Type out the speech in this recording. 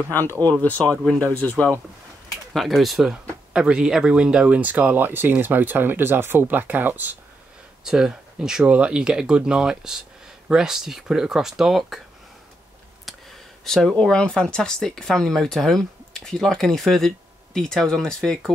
And all of the side windows as well. That goes for every window and skylight you see in this motorhome. It does have full blackouts to ensure that you get a good night's rest if you put it across dark. So all round fantastic family motorhome. If you'd like any further details on this vehicle,